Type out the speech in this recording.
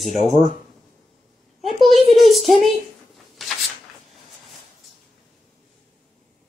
Is it over? I believe it is, Timmy.